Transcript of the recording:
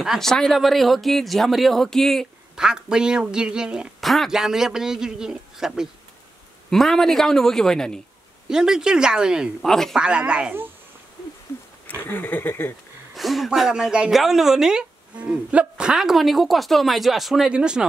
साइलाबरे हो कि झ्याम्रे हो कि? फाँक पनि गीत गाउने, फाँक। झ्याम्रे पनि गीत गाउने, सबै। मामाले गाउनुभयो कि भएन नि? यिनीहरूले के गाउनेन, उनको पाला गाए। उनको पालामा गाइन। गाउनुभयो नि? ल फाँक भनेको कस्तो हो माइजू, सुनाइदिनुहोस् न।